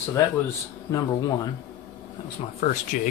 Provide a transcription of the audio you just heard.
So that was number one. That was my first jig.